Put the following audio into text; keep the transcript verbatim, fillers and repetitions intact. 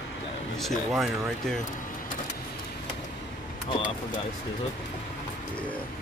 You see the wiring right there. Oh, I forgot it's the hook. Yeah.